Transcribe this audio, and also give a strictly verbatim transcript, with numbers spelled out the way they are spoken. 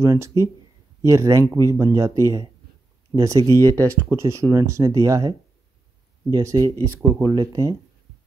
Students की ये rank भी बन जाती है। जैसे कि ये टेस्ट कुछ स्टूडेंट्स ने दिया है, जैसे इसको खोल लेते हैं।